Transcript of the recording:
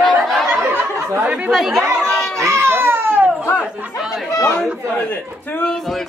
Everybody get one. 1, 2.